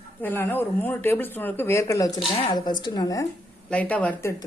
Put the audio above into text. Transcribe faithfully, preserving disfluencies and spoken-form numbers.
இதில் நான் ஒரு மூணு டேபிள் ஸ்பூனுக்கு வேர்க்கடலை வச்சுருக்கேன். அதை ஃபஸ்ட்டு நான் லைட்டாக வறுத்து எடுத்து.